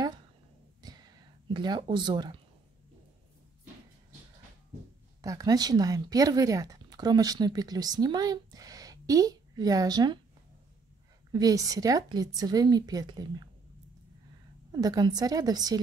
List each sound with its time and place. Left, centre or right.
0.8 s a sound: centre
1.5 s speech: centre
5.2 s speech: centre
11.3 s speech: centre
14.7 s speech: centre